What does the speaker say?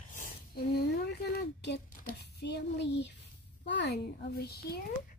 And then we're gonna get the family fun over here.